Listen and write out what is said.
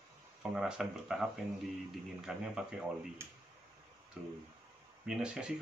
Pengerasan bertahap yang didinginkannya pakai oli. Tuh. Minusnya sih.